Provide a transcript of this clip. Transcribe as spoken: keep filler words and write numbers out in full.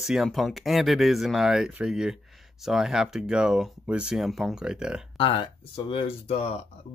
C M Punk, and it is an alright figure, so I have to go with C M Punk right there. Alright, so there's the